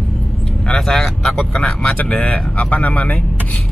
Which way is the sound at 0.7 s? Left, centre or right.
Centre.